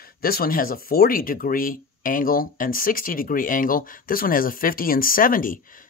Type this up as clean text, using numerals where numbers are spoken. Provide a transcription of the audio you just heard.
This one has a 40-degree angle and 60-degree angle. This one has a 50 and 70.